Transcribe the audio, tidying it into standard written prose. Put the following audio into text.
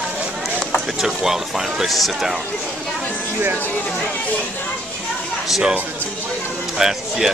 It took a while to find a place to sit down. So, I asked, yeah.